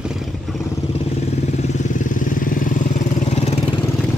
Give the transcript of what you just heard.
(no speech)